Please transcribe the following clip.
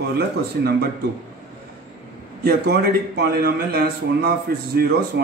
4ல question number 2. A quadratic polynomial has one of its zeros.